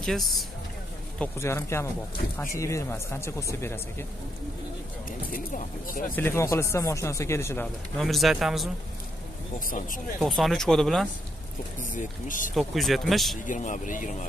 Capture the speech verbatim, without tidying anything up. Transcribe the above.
Sakkiz, to'qqiz yarim kami bor. Qanchaga bermas, qancha qo'shsa berasiz aka? Telefon qilishsa mashinasi kelishiladi. Nomeringizni aytamizmi? To'qson uch. To'qson uch kodi bilan to'qqiz yuz yetmish to'qqiz yuz yetmish yigirma bir yigirma.